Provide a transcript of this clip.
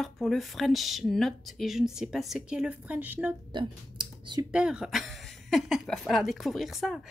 Pour le French Knot, et je ne sais pas ce qu'est le French Knot. Super. Va falloir découvrir ça.